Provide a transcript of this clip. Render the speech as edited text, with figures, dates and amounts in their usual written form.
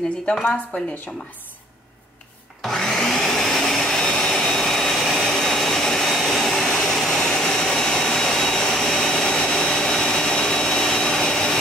Necesito más, pues le echo más.